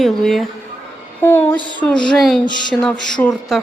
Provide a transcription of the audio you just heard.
Ось у женщина в шортах.